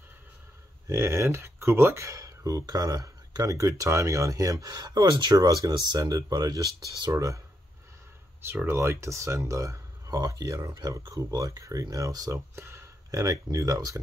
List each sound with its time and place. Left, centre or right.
0.8 s speech: right
2.6 s speech: right
7.2 s speech: right
8.6 s speech: right
12.3 s speech: right
13.1 s speech: right